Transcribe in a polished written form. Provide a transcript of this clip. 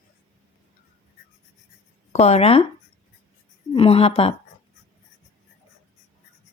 করা মহাপাপ।